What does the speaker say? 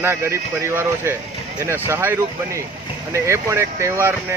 ગરીબ પરિવારો છે એને સહાયરૂપ બની અને એ પણ એક તહેવારને.